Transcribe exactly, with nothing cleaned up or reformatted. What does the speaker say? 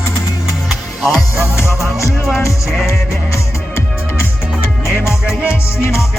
Odkąd zobaczyłem ciebie, nie mogę jeść, nie mogę.